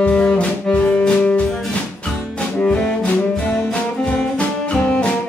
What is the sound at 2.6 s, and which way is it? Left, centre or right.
Music, centre.